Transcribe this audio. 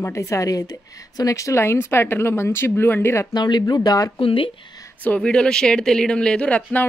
ఈ శారీ అయితే. So next lines ప్యాటర్న్లో మంచి బ్లూ అండి, రత్నావళి బ్లూ డార్క్ ఉంది. సో వీడియోలో షేడ్ తెలియడం లేదు. రత్నావళి.